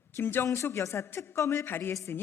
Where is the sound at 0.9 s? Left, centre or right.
Left.